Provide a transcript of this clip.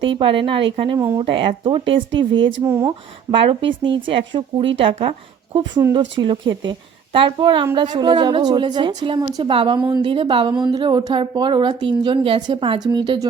পারে না। আর এখানে মোমোটা এত tasty, veg momo 12 piece নিয়েছে 120 টাকা, খুব সুন্দর ছিল খেতে। তারপর আমরা চলে যাচ্ছিলাম হচ্ছে বাবা মন্দিরে। বাবা মন্দিরে ওঠার পর ওরা তিনজন গেছে 5 মিনিটের জন্য।